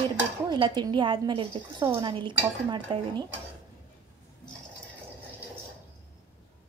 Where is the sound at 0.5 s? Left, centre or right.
Centre.